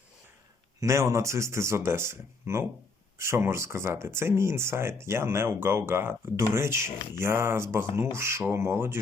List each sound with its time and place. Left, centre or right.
0.8 s speech: right